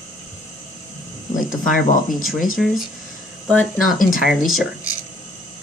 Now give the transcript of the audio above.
Like the Fireball Beach Racers, but not entirely sure.